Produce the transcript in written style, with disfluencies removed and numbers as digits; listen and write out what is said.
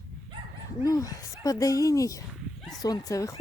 Ну, спаде іній, сонце виходить.